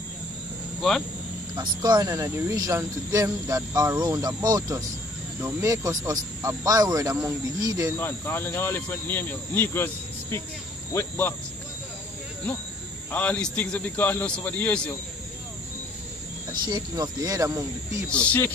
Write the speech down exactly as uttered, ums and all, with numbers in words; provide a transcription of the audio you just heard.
Go on. A scorn and a derision to them that are round about us. Thou makest us a byword among the heathen. Go on, calling all different name, yo. Negroes, spics, wetbacks. No. All these things have been calling us over the years, yo. A shaking of the head among the people. Shaking.